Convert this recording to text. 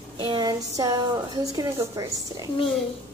And so, who's gonna go first today? Me.